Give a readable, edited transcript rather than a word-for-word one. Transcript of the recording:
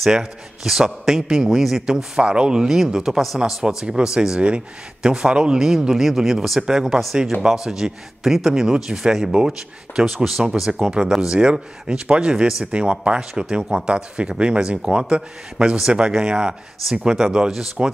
Certo? Que só tem pinguins e tem um farol lindo. Estou passando as fotos aqui para vocês verem. Tem um farol lindo, lindo, lindo. Você pega um passeio de balsa de 30 minutos de ferry boat, que é a excursão que você compra da Cruzeiro. A gente pode ver se tem uma parte que eu tenho um contato que fica bem mais em conta, mas você vai ganhar 50 dólares de desconto.